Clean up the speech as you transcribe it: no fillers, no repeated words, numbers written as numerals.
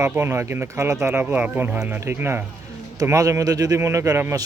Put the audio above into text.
আপন হয়, কিন্তু খালা তার আপন হয় না, ঠিক না? তো মাঝে মধ্যে যদি মনে করে আপনার।